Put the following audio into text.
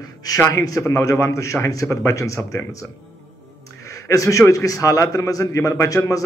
شاہیٖن صفت نوجوان تہٕ شاہیٖن صفت بچن سپدیمٕژ۔ أسۍ وٕچھو أزکِس حالاتن منٛز یِمن بچن منٛز۔